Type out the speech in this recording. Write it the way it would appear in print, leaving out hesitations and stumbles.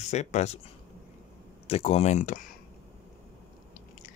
Sepas, te comento.